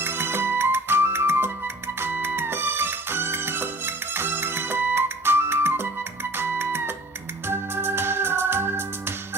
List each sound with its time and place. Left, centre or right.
0.0 s music: right
7.4 s organ: right